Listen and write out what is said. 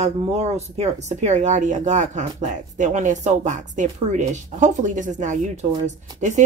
Moral superiority, a God complex. They're on their soapbox. They're prudish. Hopefully this is not you, Taurus. This